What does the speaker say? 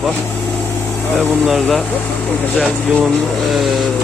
Var. Ve bunlar da güzel yılın.